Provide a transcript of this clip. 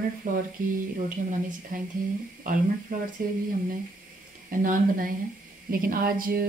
Floor की रोटियां बनानी सिखाई थी, आलमंड फ्लोर से भी हमने नान बनाए हैं, लेकिन आज।